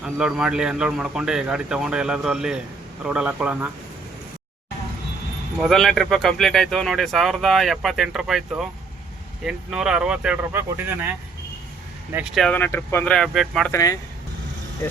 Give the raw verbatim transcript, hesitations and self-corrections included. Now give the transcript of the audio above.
Unload ಮಾಡಲಿ. Unload ಮಾಡ್ಕೊಂಡು ಗಾಡಿ ತೊಗೊಂಡು ಎಲ್ಲಾದರೂ ಅಲ್ಲಿ ರೋಡಲ್ಲಿ ಹಾಕೊಳ್ಳೋಣ. ಮೊದಲನೇ ಟ್ರಿಪ್ ಕಂಪ್ಲೀಟ್ ಆಯಿತು ನೋಡಿ. ಸಾವಿರದ ಎಪ್ಪತ್ತೆಂಟು ರೂಪಾಯಿ ಇತ್ತು, ಎಂಟುನೂರ ಅರವತ್ತೆರಡು ರೂಪಾಯಿ ಕೊಟ್ಟಿದ್ದೇನೆ. ನೆಕ್ಸ್ಟ್ ಯಾವ್ದಾನ ಟ್ರಿಪ್ ಅಂದರೆ ಅಪ್ಡೇಟ್ ಮಾಡ್ತೀನಿ.